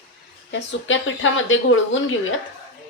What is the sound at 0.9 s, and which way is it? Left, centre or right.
A woman's voice, left.